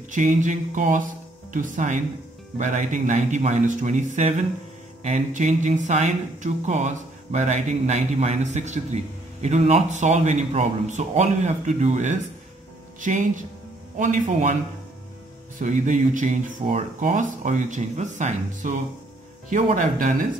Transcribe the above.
Changing cos to sine by writing 90 minus 27 and changing sine to cos by writing 90 minus 63. It will not solve any problem. So all you have to do is change only for one. So either you change for cos or you change for sine. So here what I've done is